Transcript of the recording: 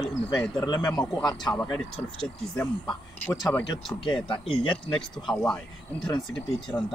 Invite re le mema ko ga Thaba ka di 12 tša December, ko Thaba Get Together, e yet next to Hawaii. Entrance ke R30.